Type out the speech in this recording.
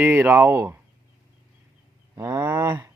ที่เรา